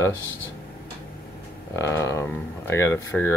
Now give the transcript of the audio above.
I got to figure